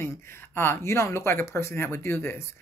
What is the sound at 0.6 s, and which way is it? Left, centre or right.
Speech, left.